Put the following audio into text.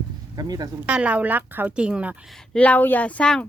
ก็มีแต่ซุม ถ้าเรารักเขาจริงนะ เราอย่าสร้าง